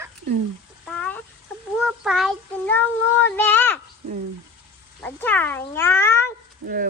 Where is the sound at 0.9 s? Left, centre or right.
Centre.